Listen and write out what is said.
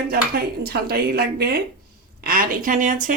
ঝালটাই লাগবে। আর এখানে আছে।